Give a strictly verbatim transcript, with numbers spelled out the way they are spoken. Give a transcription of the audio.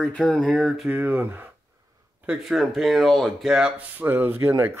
Return here too, and picture and painted all the gaps. I was getting a